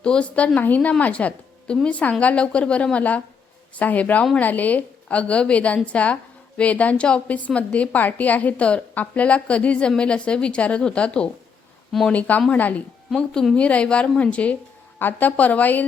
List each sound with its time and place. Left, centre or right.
0.0 s a woman's voice: centre
11.9 s speech: centre
12.5 s a woman's voice: centre
13.1 s a woman's voice: centre